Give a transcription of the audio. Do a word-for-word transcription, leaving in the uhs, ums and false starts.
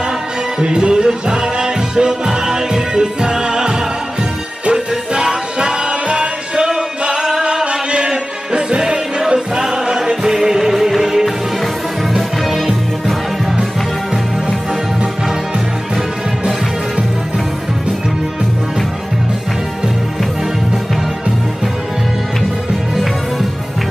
וירושלים שמיים. ופסח שערי שמיים. ושמח.